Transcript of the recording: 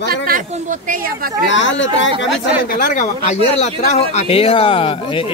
Con botella para La Ale trae camisa manga larga, ayer la trajo aquí. Hija,